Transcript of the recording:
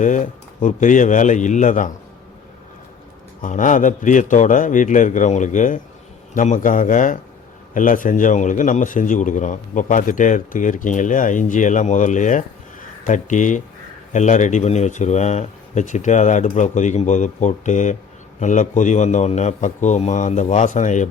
ஒரு பெரிய வேலை இல்லை தான். ஆனால் அதை பிரியத்தோடு வீட்டில் இருக்கிறவங்களுக்கு, நமக்காக எல்லாம் செஞ்சவங்களுக்கு நம்ம செஞ்சு கொடுக்குறோம். இப்போ பார்த்துட்டே இருக்கீங்க இல்லையா, இஞ்சி எல்லாம் முதல்லையே தட்டி எல்லாம் ரெடி பண்ணி வச்சுருவேன். வச்சுட்டு அதை அடுப்பில் கொதிக்கும் போது போட்டு நல்லா கொதி வந்தோடனே பக்குவமாக அந்த வாசனை.